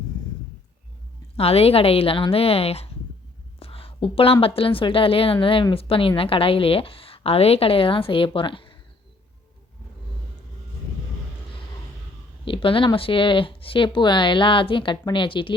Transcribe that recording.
அதே கடாயில் நான் வந்து உப்பெல்லாம் பத்தலைன்னு சொல்லிட்டு அதிலே வந்து மிஸ் பண்ணியிருந்தேன் கடாயிலேயே. அதே கடாயில் தான் செய்ய போகிறேன். இப்போ வந்து நம்ம ஷேப்பு எல்லாத்தையும் கட் பண்ணியாச்சு. இட்லி.